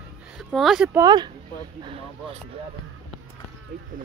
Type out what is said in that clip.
वहाँ से पार।